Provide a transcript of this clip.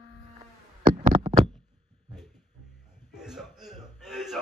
はい。よいしょ。よいしょ。